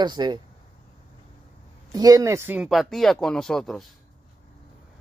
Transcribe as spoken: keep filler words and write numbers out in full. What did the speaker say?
Tiene simpatía con nosotros.